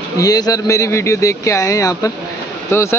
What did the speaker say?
ये सर मेरी वीडियो देख के आए हैं यहाँ पर। तो सर।